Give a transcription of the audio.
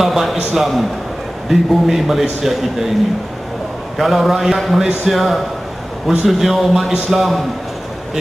Martabat Islam di bumi Malaysia kita ini. Kalau rakyat Malaysia, khususnya umat Islam.